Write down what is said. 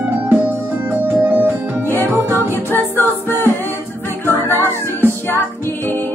Nie mów do mnie często zbyt, wyglądasz dziś jak nic.